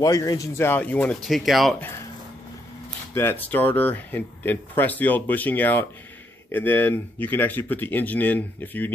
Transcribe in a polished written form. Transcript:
While your engine's out, you want to take out that starter and press the old bushing out, and then you can actually put the engine in if you